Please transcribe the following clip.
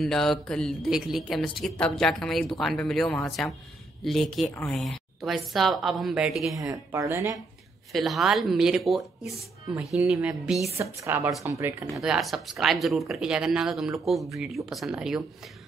देख ली केमिस्ट्री की, तब जाके हमें एक दुकान पे मिली और वहाँ से हम लेके आए हैं। तो भाई साहब अब हम बैठ गए हैं पढ़ने। फिलहाल मेरे को इस महीने में 20 सब्सक्राइबर्स कंप्लीट करने हैं, तो यार सब्सक्राइब ज़रूर करके जाया करना अगर तुम लोग को वीडियो पसंद आ रही हो।